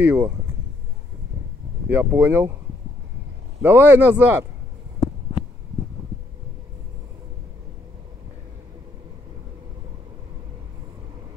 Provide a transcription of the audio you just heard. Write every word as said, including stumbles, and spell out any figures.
Его. Я понял. Давай назад.